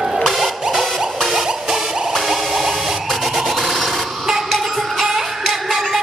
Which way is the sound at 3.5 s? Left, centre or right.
Centre.